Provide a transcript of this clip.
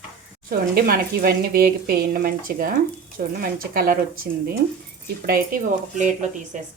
చూడండి, మనకి ఇవన్నీ వేగిపోయింది మంచిగా. చూడండి, మంచి కలర్ వచ్చింది. ఇప్పుడైతే ఇవి ఒక ప్లేట్లో తీసేసుకుందాం.